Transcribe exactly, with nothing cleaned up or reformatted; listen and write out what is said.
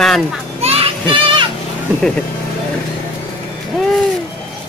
An.